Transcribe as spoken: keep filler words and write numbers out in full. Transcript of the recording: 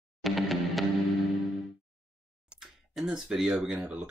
In this video, we're going to have a look